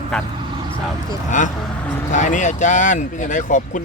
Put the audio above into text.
กัน ครับ อ่ะสุดท้ายนี้อาจารย์เป็นยังไงขอบคุณ